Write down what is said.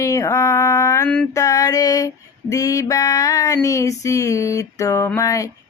অন্তরে দিবানিশি তোমায়।